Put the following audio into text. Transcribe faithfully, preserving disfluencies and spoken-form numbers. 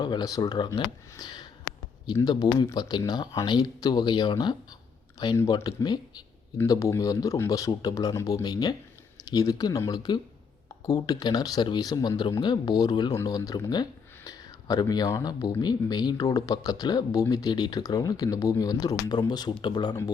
விலை சொல்கிறாங்க. இந்த பூமி பார்த்திங்கன்னா அனைத்து வகையான பயன்பாட்டுக்குமே இந்த பூமி வந்து ரொம்ப சூட்டபுளான பூமிங்க. இதுக்கு நம்மளுக்கு கூட்டு கிணறு சர்வீஸும் வந்துருங்க, போர்வெல் ஒன்று வந்துருங்க. அருமையான பூமி. மெயின் ரோடு பக்கத்தில் பூமி தேடிட்டு இருக்கிறவங்களுக்கு இந்த பூமி வந்து ரொம்ப ரொம்ப சூட்டபுளான பூமி.